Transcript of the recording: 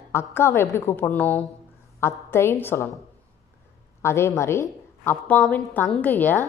அக்காவை எப்படி கூப்பிடணும்? அத்தைன்னு சொல்லணும். அதே மாதிரி அப்பாவின் தங்கையை.